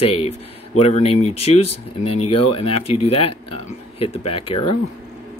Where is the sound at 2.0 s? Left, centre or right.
Left.